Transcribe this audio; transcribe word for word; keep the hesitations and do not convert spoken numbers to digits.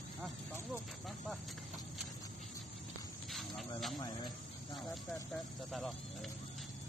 อ่ะสองลูกไปไป รับเลยรับใหม่เลยเก้า แปดแปดแปด จะแต่หรอ เออ